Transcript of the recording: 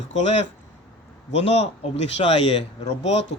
Колег. Воно облегшає роботу.